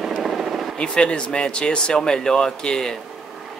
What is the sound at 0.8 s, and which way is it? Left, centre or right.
Speech, centre.